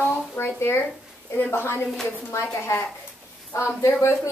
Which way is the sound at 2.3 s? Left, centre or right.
Left.